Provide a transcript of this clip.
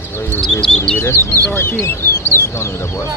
Where you raise Woody with it? 13. It's done with the boy.